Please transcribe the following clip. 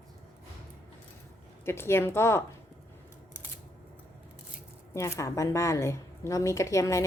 กระเทียมก็ เนี่ยค่ะบ้านๆเลย เรามีกระเทียมอะไร